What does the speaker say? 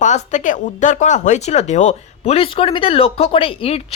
পাশ থেকে উদ্ধার করা হয়েছিল দেহ। পুলিশ কর্মীদের লক্ষ্য করে ইট।